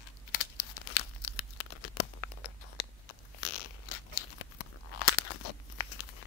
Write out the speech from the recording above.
(no speech)